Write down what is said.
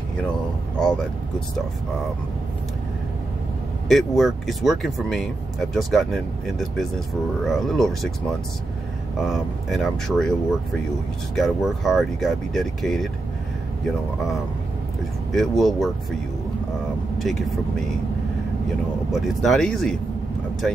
You know, all that good stuff. It's working for me. I've just gotten in this business for a little over 6 months, and I'm sure it'll work for you. You just got to work hard. You got to be dedicated. You know, it will work for you. Take it from me, you know, but it's not easy. I'm telling